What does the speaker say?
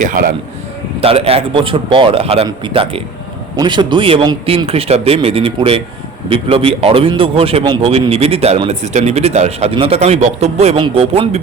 হারান। তার এক বছর পর হারান পিতাকে। 1902 এবং 3 খ্রিস্টাব্দে মেদিনীপুরে বিপ্লবী অরবিন্দ ঘোষ এবং ভগিনী নিবেদিতার, মানে সিস্টার নিবেদিতার স্বাধীনতাকামী বক্তব্য এবং গোপন